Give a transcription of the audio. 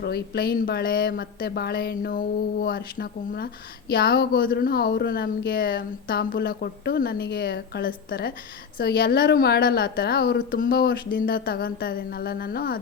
ಈ ಪ್ಲೈನ್ ಬಳೆ ಮತ್ತು ಬಾಳೆಹಣ್ಣು, ಹೂವು, ಅರಿಶಿನ ಕುಂಕುಮ ಯಾವಾಗ ಹೋದ್ರೂ ಅವರು ನಮಗೆ ತಾಂಬೂಲ ಕೊಟ್ಟು ನನಗೆ ಕಳಿಸ್ತಾರೆ. ಸೊ ಎಲ್ಲರೂ ಮಾಡಲ್ಲ ಆ ಥರ. ಅವರು ತುಂಬ ವರ್ಷದಿಂದ ತಗೊತಾ ಇದ್ದೀನಲ್ಲ ನಾನು.